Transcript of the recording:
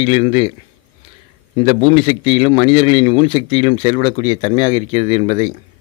இருந்து இந்த பூமி சக்தியிலும் மனிதர்களின் ஊன் சக்தியிலும் செயல்படக்கூடிய தன்மையாக இருக்கிறது என்பதை.